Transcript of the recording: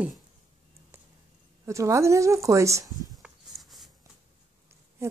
Outro lado a mesma coisa.